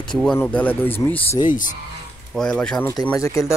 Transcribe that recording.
Que o ano dela é 2006. Ó, ela já não tem mais aquele